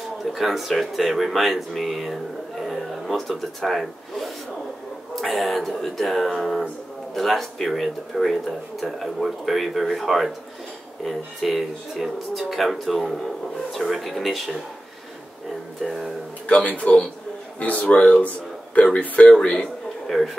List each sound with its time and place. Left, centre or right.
0.2 s speech: centre
2.6 s a sound: centre
3.2 s speech: centre
16.4 s speech: left